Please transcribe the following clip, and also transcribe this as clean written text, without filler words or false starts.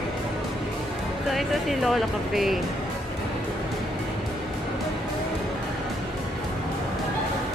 So, ito si Lola Cafe.